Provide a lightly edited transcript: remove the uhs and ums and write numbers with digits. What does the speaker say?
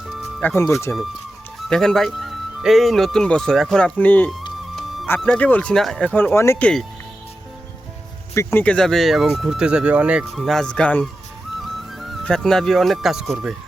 এখন বলছি আমি। দেখেন ভাই, এই নতুন বছর এখন আপনাকে বলছি না, এখন অনেকেই পিকনিকে যাবে এবং ঘুরতে যাবে, অনেক নাচ গান ফেতনাবি অনেক কাজ করবে।